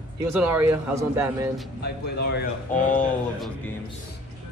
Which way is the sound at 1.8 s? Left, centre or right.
Left.